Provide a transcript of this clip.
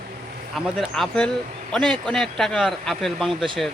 আমাদের আপেল অনেক অনেক টাকার আপেল বাংলাদেশের।